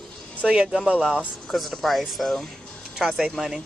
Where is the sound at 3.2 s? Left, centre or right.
Centre.